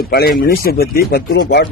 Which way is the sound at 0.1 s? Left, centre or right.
Left.